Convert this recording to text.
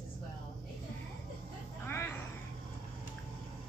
As well. Hey, Dad.